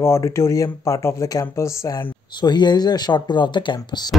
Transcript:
Auditorium part of the campus, and so here is a short tour of the campus.